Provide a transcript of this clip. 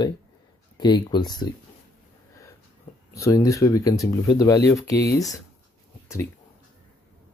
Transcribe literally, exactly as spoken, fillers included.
K equals three. So in this way we can simplify. The value of k is three.